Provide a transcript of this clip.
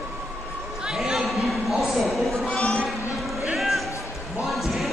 And also over on mat number 8, Montana.